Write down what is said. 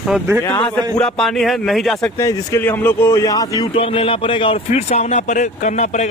यहाँ से पूरा पानी है, नहीं जा सकते हैं, जिसके लिए हम लोग को यहाँ से यू टर्न लेना पड़ेगा और फिर सामना करना पड़ेगा।